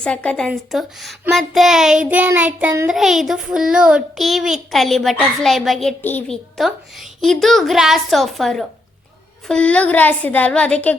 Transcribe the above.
ಸಖತ್ ಅನಿಸ್ತು. ಮತ್ತು ಇದೇನಾಯ್ತಂದರೆ, ಇದು ಫುಲ್ಲು TV ಇತ್ತು ಅಲ್ಲಿ, ಬಟರ್ಫ್ಲೈ ಬಗ್ಗೆ TV ಇತ್ತು. ಇದು ಗ್ರಾಸ್ ಆಫರು, ಫುಲ್ಲು ಗ್ರಾಸ್ ಇದೆ ಅಲ್ವಾ, ಅದಕ್ಕೆ.